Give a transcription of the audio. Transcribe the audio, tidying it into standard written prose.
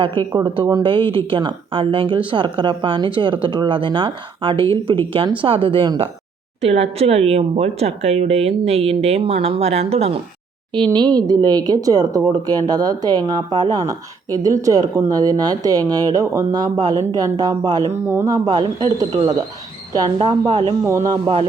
ഇളക്കി കൊടുത്തുകൊണ്ടേയിരിക്കണം, അല്ലെങ്കിൽ ശർക്കരപ്പാനി ചേർത്തിട്ടുള്ളതിനാൽ അടിയിൽ പിടിക്കാൻ സാധ്യതയുണ്ട്. തിളച്ചു കഴിയുമ്പോൾ ചക്കയുടെയും നെയ്യിന്റെയും മണം വരാൻ തുടങ്ങും. ഇനി ഇതിലേക്ക് ചേർത്ത് കൊടുക്കേണ്ടത് തേങ്ങാപ്പാലാണ്. ഇതിൽ ചേർക്കുന്നതിനായി തേങ്ങയുടെ ഒന്നാം പാലും രണ്ടാം പാലും മൂന്നാം പാലും എടുത്തിട്ടുള്ളത്. രണ്ടാം പാലും മൂന്നാം പാലും.